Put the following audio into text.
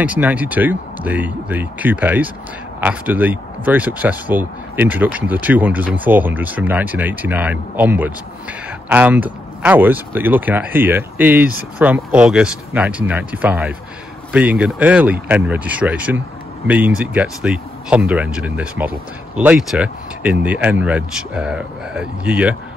1992, the coupes, after the very successful introduction of the 200s and 400s from 1989 onwards. And ours that you're looking at here is from August 1995. Being an early N registration means it gets the Honda engine in this model. Later in the NReg year,